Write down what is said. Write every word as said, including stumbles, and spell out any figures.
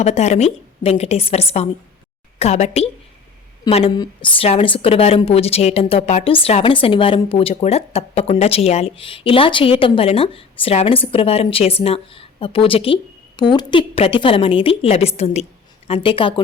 అవతారమే వెంకటేశ్వర స్వామి. కాబట్టి మనం శ్రావణ శుక్రవారం పూజ చేయటంతో పాటు శ్రావణ శనివారం పూజ కూడా తప్పకుండా చేయాలి. ఇలా చేయటం వలన శ్రావణ శుక్రవారం చేసిన పూజకి పూర్తి ప్రతిఫలం అనేది లభిస్తుంది. అంతేకాకుండా.